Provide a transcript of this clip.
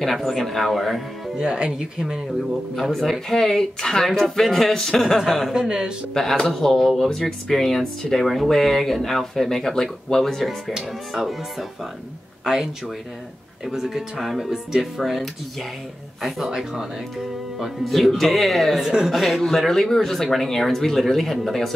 After like an hour. Yeah, and you came in and we woke me up. I was like, hey, time to finish. Time to finish. But as a whole, what was your experience today wearing a wig, an outfit, makeup? Like, what was your experience? Oh, it was so fun. I enjoyed it. It was a good time. It was different. Yes. I felt iconic. You did. Okay, literally, we were just like running errands. We literally had nothing else to